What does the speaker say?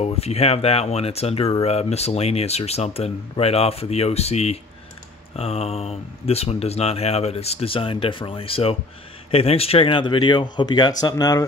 If you have that one, it's under miscellaneous or something right off of the OC. This one does not have it. It's designed differently. So, hey, thanks for checking out the video. Hope you got something out of it.